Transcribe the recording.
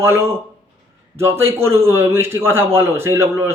বলো, যতই করু মিষ্টি কথা বলো, সেই লোক।